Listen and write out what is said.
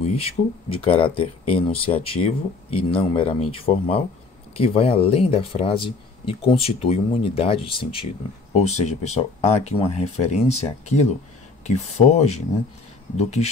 Linguístico de caráter enunciativo e não meramente formal, que vai além da frase e constitui uma unidade de sentido. Ou seja, pessoal, há aqui uma referência àquilo que foge, né, do que